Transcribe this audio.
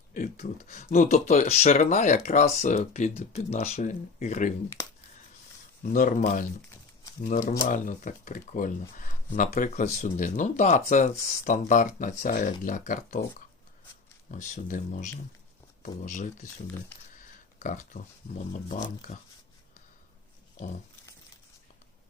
І тут. Ну, тобто ширина якраз під наші гривні. Нормально. Нормально, так прикольно. Наприклад, сюди. Ну так, да, це стандартна ця для карток. Ось сюди можна положити сюди карту Монобанка. О.